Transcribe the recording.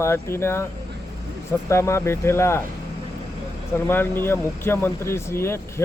પાર્ટીના સત્તામાં બેઠેલા સન્માનનીય મુખ્યમંત્રીશ્રીએ.